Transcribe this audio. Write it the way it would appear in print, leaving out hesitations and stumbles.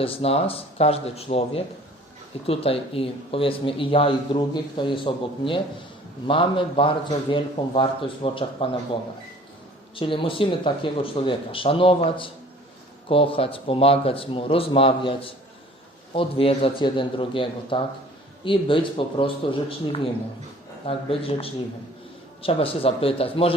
Z nas, każdy człowiek, i tutaj i powiedzmy i ja, i drugi, kto jest obok mnie, mamy bardzo wielką wartość w oczach Pana Boga. Czyli musimy takiego człowieka szanować, kochać, pomagać mu, rozmawiać, odwiedzać jeden drugiego, tak? I być po prostu życzliwymi, tak? Być życzliwym. Trzeba się zapytać, może.